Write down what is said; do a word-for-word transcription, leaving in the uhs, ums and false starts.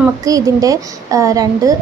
നമുക്ക് ഇതിന്റെ രണ്ട്.